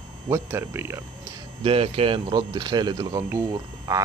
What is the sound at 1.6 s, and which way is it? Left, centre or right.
Speech, right.